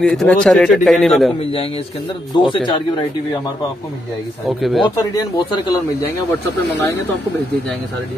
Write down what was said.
इतना अच्छा रेट कहीं नहीं मिलेगा। आपको मिल जाएंगे इसके अंदर 2 से 4 की वैरायटी भी हमारे पास आपको मिल जाएगी। ओके। बहुत सारे डिजाइन, बहुत सारे कलर मिल जाएंगे। व्हाट्सएप पे मंगाएंगे तो आपको भेज दिए जाएंगे सारे।